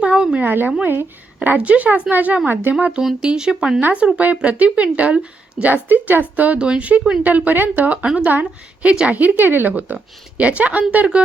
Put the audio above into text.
भाव मिळाल्यामुळे राज्य शासनाच्या माध्यमातून 350 रुपये प्रति क्विंटल, जास्तीत जास्त 200 क्विंटलपर्यंत अनुदान हे जाहीर केलेलं होतं. याच्या अंतर्गत.